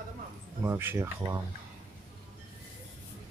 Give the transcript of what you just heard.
Вообще хлам.